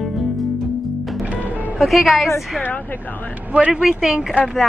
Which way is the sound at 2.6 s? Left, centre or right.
Left.